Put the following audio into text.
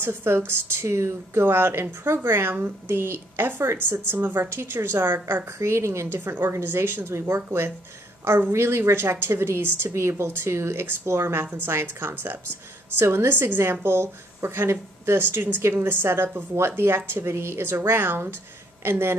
Of folks to go out and program, the efforts that some of our teachers are creating in different organizations we work with are really rich activities to be able to explore math and science concepts. So in this example, we're kind of the students giving the setup of what the activity is around, and then